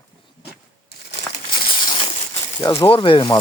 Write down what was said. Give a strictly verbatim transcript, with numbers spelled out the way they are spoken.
Ya zor verim.